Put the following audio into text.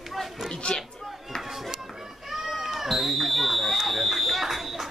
Ejected. He's a little nasty there.